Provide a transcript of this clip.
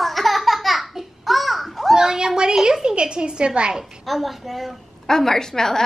William, what do you think it tasted like? A marshmallow. A marshmallow.